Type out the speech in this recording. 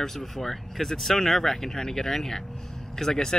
Before, because it's so nerve-wracking trying to get her in here. Because like I said,